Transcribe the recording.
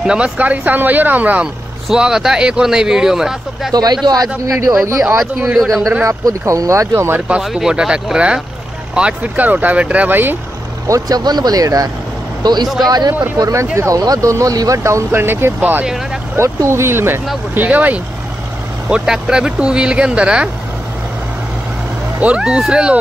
नमस्कार किसान भाइयों, राम राम। स्वागत है एक और नई वीडियो में। तो भाई जो आज की वीडियो होगी, आज की वीडियो के अंदर मैं आपको दिखाऊंगा जो हमारे पास कुबोटा ट्रैक्टर है, 8 फीट का रोटावेटर है भाई और 54 ब्लेड है। तो इसका आज मैं परफॉर्मेंस दिखाऊंगा दोनों लीवर डाउन करने के बाद और टू व्हील में, ठीक है भाई। और ट्रैक्टर अभी टू व्हील के अंदर है और दूसरे लोग।